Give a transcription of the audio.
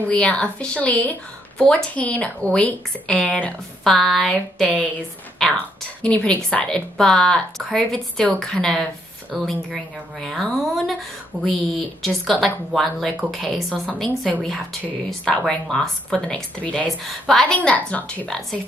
We are officially 14 weeks and 5 days out. I'm getting pretty excited, but COVID's still kind of lingering around. We just got like one local case or something, so we have to start wearing masks for the next 3 days. But I think that's not too bad. So